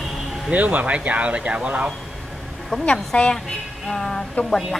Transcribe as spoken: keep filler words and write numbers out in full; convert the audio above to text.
Nếu mà phải chờ là chờ bao lâu? Cũng nhầm xe, à, trung bình là.